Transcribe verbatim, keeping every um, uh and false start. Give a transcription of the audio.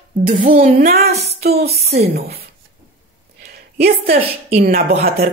dwunastu synów. Jest też inna bohaterka.